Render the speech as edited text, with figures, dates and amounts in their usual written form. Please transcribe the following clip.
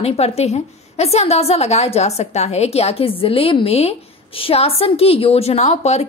पड़ते हैं। इससे अंदाजा लगाया जा सकता है कि आखिर जिले में शासन की योजनाओं पर।